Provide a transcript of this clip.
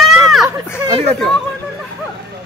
अलिकति।